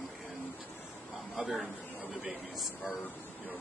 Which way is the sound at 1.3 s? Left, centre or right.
Centre.